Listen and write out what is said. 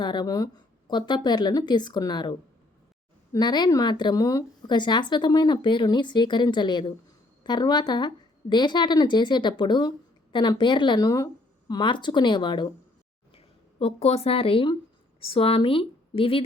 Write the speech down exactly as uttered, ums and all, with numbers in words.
కొత్త పేర్లను తీసుకున్నారు. నరేన్ మాత్రము ఒక శాశ్వతమైన పేరుని స్వీకరించలేదు. తర్వాత దేశాటన చేసేటప్పుడు తన పేర్లను మార్చుకునేవాడు. ఒక్కోసారి స్వామి వివిధ.